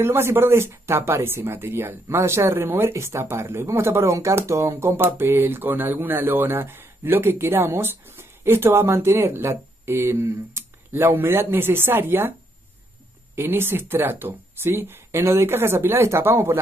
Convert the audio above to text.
Lo más importante es tapar ese material. Más allá de remover, es taparlo. Y podemos taparlo con cartón, con papel, con alguna lona, lo que queramos. Esto va a mantener la humedad necesaria en ese estrato, ¿sí? En lo de cajas apiladas tapamos por la